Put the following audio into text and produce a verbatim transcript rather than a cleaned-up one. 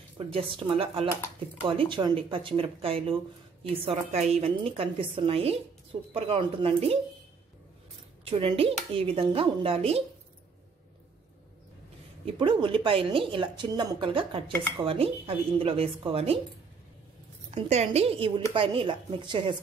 ఇప్పుడు జస్ట్ మళ్ళీ అలా తిప్పుకోవాలి. చూడండి, పచ్చిమిరపకాయలు, ఈ సొరకాయ ఇవన్నీ కనిపిస్తున్నాయి. సూపర్గా ఉంటుందండి. చూడండి, ఈ విధంగా ఉండాలి. ఇప్పుడు ఉల్లిపాయల్ని ఇలా చిన్న ముక్కలుగా కట్ చేసుకోవాలి. అవి ఇందులో వేసుకోవాలి. అంతే అండి. ఈ ఉల్లిపాయని ఇలా మిక్స్ చేసేసుకోవాలి.